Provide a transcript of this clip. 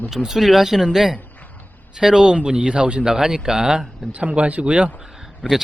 좀 수리를 하시는데 새로운 분이 이사 오신다고 하니까 좀 참고하시고요. 이렇게.